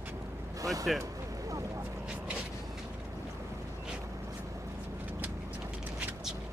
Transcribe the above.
Right there.